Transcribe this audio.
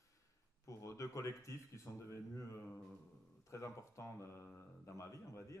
Pour deux collectifs qui sont devenus très importants dans ma vie, on va dire.